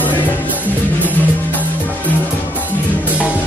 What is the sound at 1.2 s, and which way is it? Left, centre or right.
Music, left.